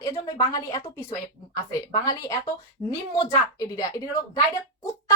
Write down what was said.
এজন্যই বাঙালি এত পিছয়ে আছে, বাঙালি এত নিম্ন জাত। এডিরা হলো ডাইরেক্ট কুত্তা।